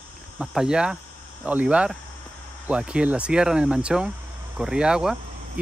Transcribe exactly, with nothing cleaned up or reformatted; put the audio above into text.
Más para allá, Olivar, o aquí en la sierra, en el Manchón, corría agua.